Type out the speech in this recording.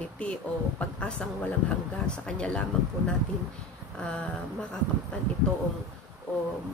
O pag-asang walang hanggan. Sa Kanya lamang po natin makakamtan ito o